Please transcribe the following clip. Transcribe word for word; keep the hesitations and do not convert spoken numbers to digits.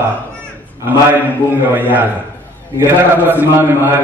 Ambaye ni mbunge wa Yala. Ningetaka tu asimame mahali.